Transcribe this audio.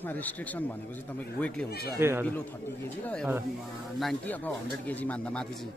Restriction भनेको चाहिँ तपाईँको वेटले हुन्छ, बिलो 30 केजी र 90 अथवा 100 केजी भन्दा माथि चाहिँ।